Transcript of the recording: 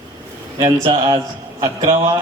यांचा आज 11वा.